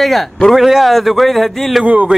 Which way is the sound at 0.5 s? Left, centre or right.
Centre.